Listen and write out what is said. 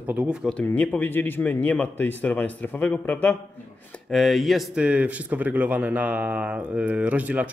Podłogówkę, o tym nie powiedzieliśmy, nie ma tutaj sterowania strefowego, prawda? Nie ma. Jest wszystko wyregulowane na rozdzielaczu.